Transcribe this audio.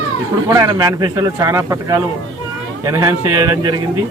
ఇప్పుడు కూడా ఆయన మేనిఫెస్టోలో చాలా పథకాలు ఎన్హాన్స్ చేయడం జరిగింది.